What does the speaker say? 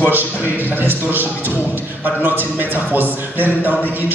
God, she prayed that her story should be told, but not in metaphors, letting down the.